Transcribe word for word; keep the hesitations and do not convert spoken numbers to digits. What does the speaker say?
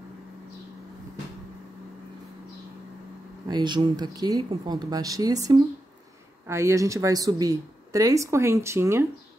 Aí, junta aqui com ponto baixíssimo. Aí, a gente vai subir três correntinhas.